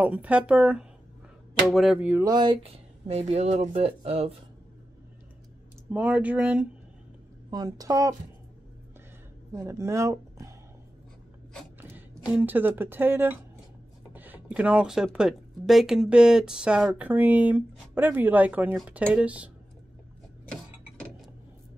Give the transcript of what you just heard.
Salt and pepper, or whatever you like. Maybe a little bit of margarine on top. Let it melt into the potato. You can also put bacon bits, sour cream, whatever you like on your potatoes.